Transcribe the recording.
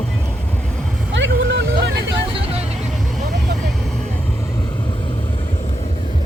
ওদিকে উনুন, উনুন এদিকে।